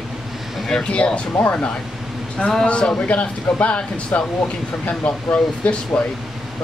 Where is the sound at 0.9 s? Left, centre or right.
Left.